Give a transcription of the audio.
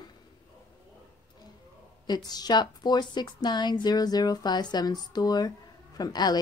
It's shop 4690057 store from